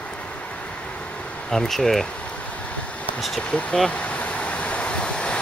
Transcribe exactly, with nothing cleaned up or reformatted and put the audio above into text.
Armchair, Mister Cooper.